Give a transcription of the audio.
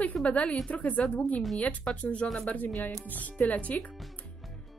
Tutaj chyba dali jej trochę za długi miecz, patrząc, że ona bardziej miała jakiś sztylecik.